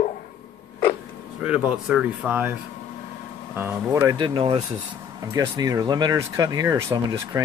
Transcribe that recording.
It's right about 35. But what I did notice is, I'm guessing either limiter's cut here or someone just cranked.